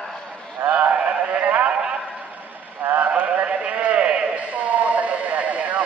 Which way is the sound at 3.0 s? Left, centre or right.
Right.